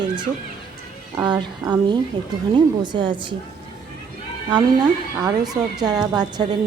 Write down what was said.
খেলছে, আর আমি একটুখানি বসে আছি। আমি না, আরও সব যারা বাচ্চাদের।